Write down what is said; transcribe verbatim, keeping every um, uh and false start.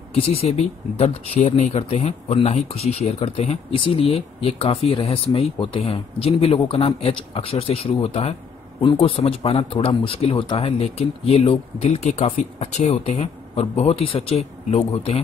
किसी से भी दर्द शेयर नहीं करते हैं और ना ही खुशी शेयर करते हैं, इसीलिए ये काफी रहस्यमयी होते हैं। जिन भी लोगों का नाम एच अक्षर से शुरू होता है उनको समझ पाना थोड़ा मुश्किल होता है, लेकिन ये लोग दिल के काफी अच्छे होते हैं और बहुत ही सच्चे लोग होते हैं।